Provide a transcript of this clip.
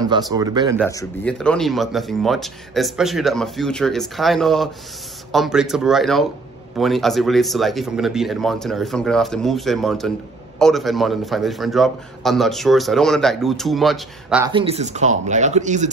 Canvas over the bed, and that should be it. I don't need nothing much, especially that my future is kind of unpredictable right now as it relates to like if I'm gonna be in Edmonton or if I'm gonna have to move to Edmonton, out of Edmonton to find a different job. I'm not sure, so I don't want to like do too much. Like, I think this is calm. Like I could easily